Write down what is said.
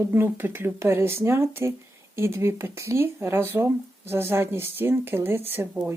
Одну петлю перезняти і дві петлі разом за задні стінки лицевою.